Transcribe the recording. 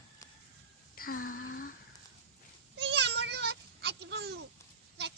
থা। তুই আমার।